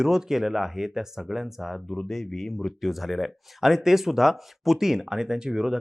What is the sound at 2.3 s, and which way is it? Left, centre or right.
Speech, centre.